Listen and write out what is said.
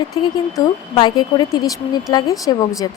থেকে কিন্তু বাইকে করে 30 মিনিট লাগে সেবক যেতে।